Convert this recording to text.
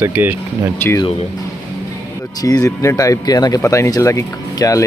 के चीज़ हो गए। तो चीज़ इतने टाइप के है ना कि पता ही नहीं चल रहा कि क्या ले।